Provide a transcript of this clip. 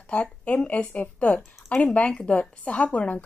अर्थात MSF दर आणि बँक दर 6.